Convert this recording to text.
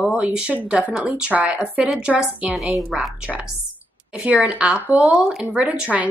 You should definitely try a fitted dress and a wrap dress. If you're an apple, inverted triangle.